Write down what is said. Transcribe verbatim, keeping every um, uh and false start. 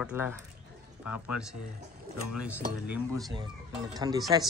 રોટલા, પાપડ છે, ડુંગળી છે, લીંબુ છે અને ઠંડી છાશ.